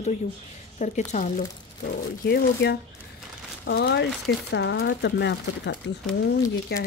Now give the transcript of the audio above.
तो यूँ करके छान लो। तो ये हो गया। और इसके साथ अब मैं आपको दिखाती हूँ ये क्या है।